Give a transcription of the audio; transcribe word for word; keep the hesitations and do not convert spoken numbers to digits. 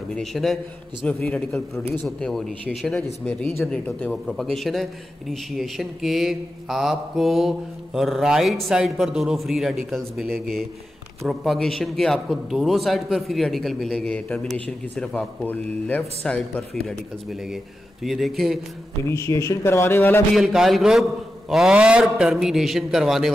Termination है। जिसमें free radical produce होते हैं वो इनिशिएशन है, जिसमें रीजनरेट होते हैं वो प्रोपागेशन है। इनिशिएशन के आपको राइट साइड पर दोनों फ्री रेडिकल्स मिलेंगे, प्रोपागेशन के आपको दोनों साइड पर फ्री रेडिकल मिलेंगे, टर्मिनेशन की सिर्फ आपको लेफ्ट साइड पर फ्री रेडिकल्स मिलेंगे। तो ये देखें, इनिशिएशन करवाने वाला भी अल्काइल ग्रुप और टर्मिनेशन करवाने।